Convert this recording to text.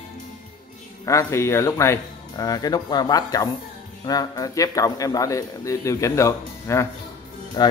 Thì lúc này cái nút bass cộng, chép cộng em đã điều chỉnh được ha. Rồi.